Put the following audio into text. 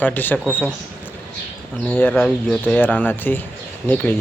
કાઢી શકો છો અને એર આવી ગયો તો એર આનાથી નીકળી.